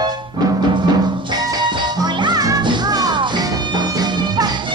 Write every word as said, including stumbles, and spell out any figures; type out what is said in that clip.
Hola.